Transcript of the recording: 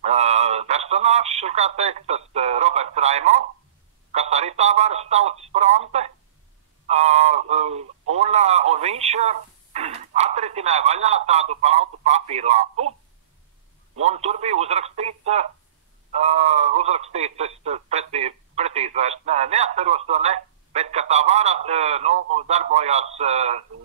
Personāžs, kā teikt, tas Roberts Raimo, kas arī tā varas tautas fronte, un viņš atritināja vaļā tādu baltu papīra lapu, un tur bija uzrakstīts, es precīzi vairs neatceros to, ne, bet ka tā vara, nu, darbojās.